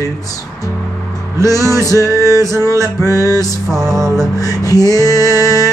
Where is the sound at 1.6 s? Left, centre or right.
Right.